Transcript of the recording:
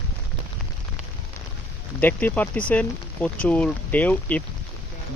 দেখতেই পারতেছেন প্রচুর ঢেউ।